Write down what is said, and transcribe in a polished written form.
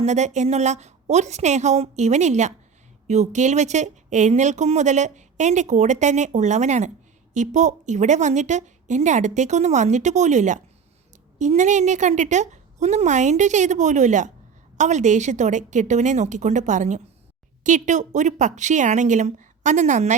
വന്നത് എന്നുള്ള ഒരു സ്നേഹവും ഇവനില്ല. UKയിൽ വെച്ച് എഴുന്നേൽക്കും മുതൽ എന്റെ കൂടെ തന്നെ ഉള്ളവനാണ്. ഇപ്പോൾ ഇവിടെ വന്നിട്ട് എന്റെ അടുത്തേക്കൊന്നും വന്നിട്ട് പോലുമില്ല. ഇന്നലെ എന്നെ കണ്ടിട്ട് ഒന്ന് മൈൻഡ് ചെയ്ത് പോലുമില്ല. അവൾ ദേഷ്യത്തോടെ കിട്ടുവിനെ നോക്കിക്കൊണ്ട് പറഞ്ഞു. കിട്ടു ഒരു പക്ഷിയാണെങ്കിലും അത് നന്നായി.